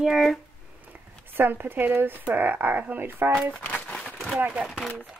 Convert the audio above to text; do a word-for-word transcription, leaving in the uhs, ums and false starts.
Here, some potatoes for our homemade fries. Then I got these.